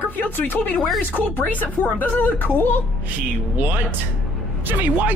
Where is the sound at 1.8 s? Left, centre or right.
Left.